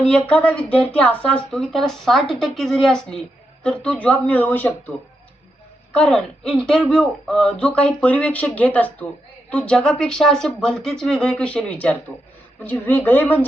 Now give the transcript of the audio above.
पण एखादा विद्यार्थी असा असतो की त्याला 60% जरी असली तर तो जॉब मिळवू शकतो. कारण इंटरव्ह्यू जो काही पर्यवेक्षक घेत असतो तो जगापेक्षा असे भलतेच वेगळे क्वेश्चन विचारतो. म्हणजे वेगळे म्हणजे.